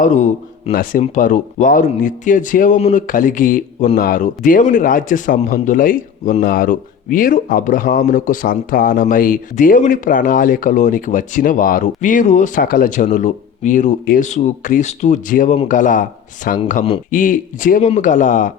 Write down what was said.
వారు నశింపరు, వారు నిత్య జీవమును కలిగి ఉన్నారు, దేవుని రాజ్య సంబంధులై ఉన్నారు. వీరు అబ్రహామునకు సంతానమై దేవుని ప్రణాళికలోనికి వచ్చిన వారు. వీరు సకల జనులు. వీరు యేసు క్రీస్తు జీవము గల సంఘము. ఈ జీవము గల